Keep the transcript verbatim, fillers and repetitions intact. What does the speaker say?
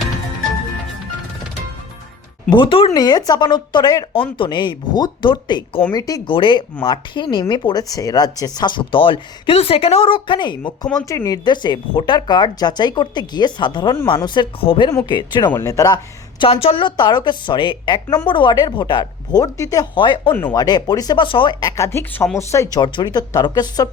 ভুতুর নিয়ে চাপানোত্তরের অন্ত নেই। ভূত ধরতে কমিটি গড়ে মাঠে নেমে পড়েছে রাজ্যের শাসক দল, কিন্তু সেখানেও রক্ষা নেই। মুখ্যমন্ত্রীর নির্দেশে ভোটার কার্ড যাচাই করতে গিয়ে সাধারণ মানুষের ক্ষোভের মুখে তৃণমূল নেতারা। চাঞ্চল্য তারকেশ্বরে এক নম্বর ওয়ার্ডের ভোটার ভোট দিতে হয় অন্য ওয়ার্ডে। পরিষেবা সহ একাধিক সমস্যায় জর্জরিত তারকেশ্বর।